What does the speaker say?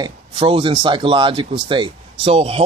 Frozen psychological state. So.